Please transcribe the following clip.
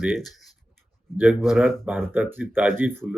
जगभरात भारतातली ताजी फुलं.